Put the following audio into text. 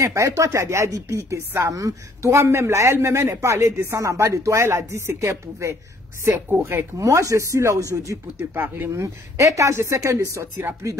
Parce que toi, tu as déjà dit pire que ça. Toi-même, là, elle-même, elle n'est pas allée descendre en bas de toi. Elle a dit ce qu'elle pouvait. C'est correct. Moi, je suis là aujourd'hui pour te parler. Et quand je sais qu'elle ne sortira plus.